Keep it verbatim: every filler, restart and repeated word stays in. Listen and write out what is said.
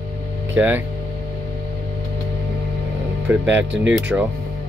Okay. Put it back to neutral.